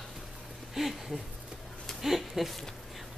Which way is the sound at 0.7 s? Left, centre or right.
Centre.